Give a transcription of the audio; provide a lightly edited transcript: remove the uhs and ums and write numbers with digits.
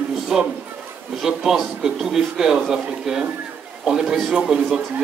Nous sommes, mais je pense que tous mes frères africains ont l'impression que les Antillais